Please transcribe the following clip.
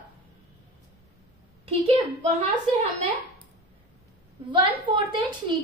ठीक है, वहां से हमें 1/4 इंच नीचे।